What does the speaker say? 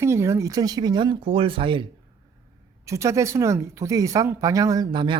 승인일은 2012년 9월 4일. 주차 대수는 2대 이상, 방향은 남향.